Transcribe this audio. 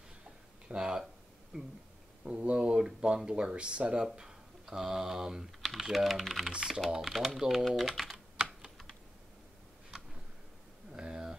Cannot load bundler setup. Gem install bundle. Yeah.